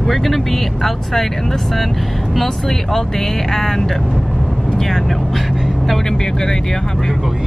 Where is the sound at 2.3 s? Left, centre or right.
Centre.